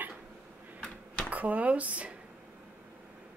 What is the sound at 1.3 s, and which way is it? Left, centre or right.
Speech, right.